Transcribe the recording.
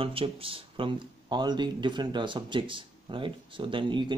Concepts from all the different subjects, right? So then you can